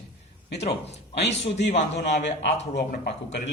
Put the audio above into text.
મિત્રો, અહીં સુધી વાંધો ના આવે, આ થોડું આપણે પાકું કરી.